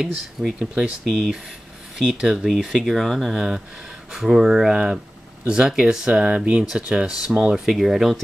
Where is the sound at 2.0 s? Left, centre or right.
Centre.